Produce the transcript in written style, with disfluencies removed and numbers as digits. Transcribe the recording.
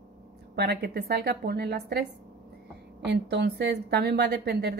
Para que te salga, ponle las tres. Entonces también va a depender.